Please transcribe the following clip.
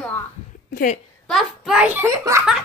Okay. Buff Bergen.